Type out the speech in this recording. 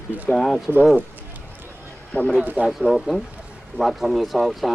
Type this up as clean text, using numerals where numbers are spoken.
ការស្ដូបធម្មរាជការស្ដូបហ្នឹង បាទធម្មសោកសា។